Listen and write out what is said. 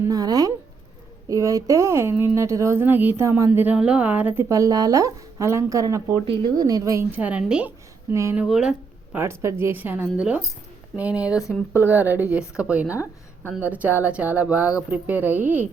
నారాయణ్. ఇవైతే నిన్నటి రోజున గీతా మందిరంలో ఆరతి పల్లాల అలంకరణ పోటీలు నిర్వహించారండి. నేను కూడా పార్టిసిపేట్ చేశాను అందులో. నేనేదో సింపుల్గా రెడీ చేసుకపోయినా అందరు చాలా చాలా బాగా ప్రిపేర్ అయ్యి.